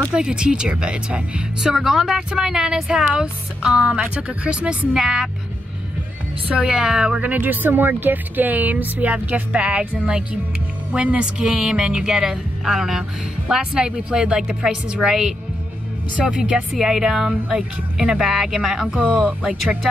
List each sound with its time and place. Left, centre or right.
0.1 s speech: centre
1.6 s speech: centre; by 4.7 s right
4.9 s speech: centre
6.6 s speech: centre
7.2 s speech: right; by 17.3 s centre
17.5 s speech: centre
18.1 s speech: centre
18.9 s speech: right